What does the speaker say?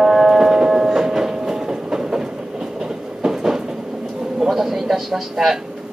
お待たせいたしました。